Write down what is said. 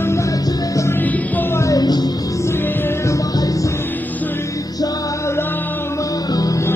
Imaginary boy singing in my sweet, sweet child.